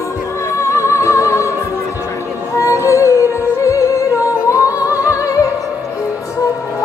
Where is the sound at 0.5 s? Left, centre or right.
Left.